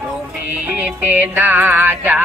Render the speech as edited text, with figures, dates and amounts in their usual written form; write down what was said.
নদীতে না।